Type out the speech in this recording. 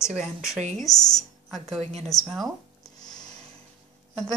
Two entries are going in as well. And